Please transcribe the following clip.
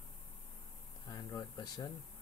Android version.